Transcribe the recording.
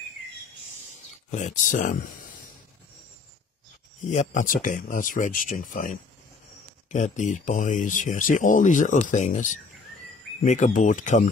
Let's, yep, that's okay. That's registering fine. Get these boys here. See, all these little things make a boat come